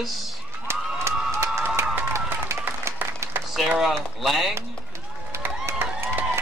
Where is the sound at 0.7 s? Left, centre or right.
Right.